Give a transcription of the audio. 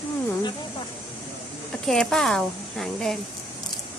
โอเคเปล่า หางแดง